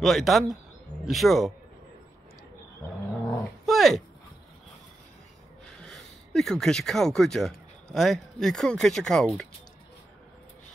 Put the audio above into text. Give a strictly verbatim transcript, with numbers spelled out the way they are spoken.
Right, you done? You sure? Hey! You couldn't catch a cold, could you? Eh? You couldn't catch a cold.